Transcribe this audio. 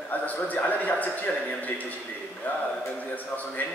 Also das würden Sie alle nicht akzeptieren in Ihrem täglichen Leben. Ja? Wenn Sie jetzt noch so ein Handy